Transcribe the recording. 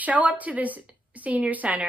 Show up to this senior center.